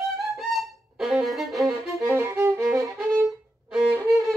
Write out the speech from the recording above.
(no speech)